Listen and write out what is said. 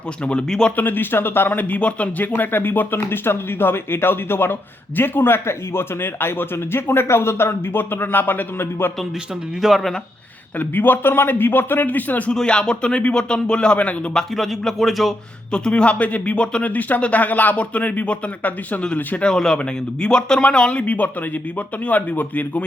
প্রশ্ন বলো বিবর্তনের দৃষ্টান্ত, তার মানে বিবর্তন, যে কোনো একটা বিবর্তনের দৃষ্টান্ত দিতে হবে, এটাও দিতে পারো। যে কোনো একটা ই বচনের, আই বচনের, যে কোনো একটা উদাহরণ, তার মানে বিবর্তনটা না পারলে তোমরা বিবর্তন দৃষ্টান্ত দিতে পারবে না। তাহলে বিবর্তন মানে বিবর্তনের দৃষ্টান্ত, শুধু ওই আবর্তনের বিবর্তন বললে হবে না, কিন্তু বাকি লজিকগুলো করেছো তো তুমি ভাববে যে বিবর্তনের দৃষ্টান্ত দেখা গেল আবর্তনের বিবর্তন একটা দৃষ্টান্ত দিলে, সেটা হলে হবে না। কিন্তু বিবর্তন মানে অনলি বিবর্তন, এই যে বিবর্তনীয় আর বিবর্তী এরকমই।